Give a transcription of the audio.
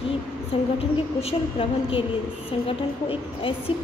कि संगठन के कुशल प्रबंध के लिए संगठन को एक ऐसी।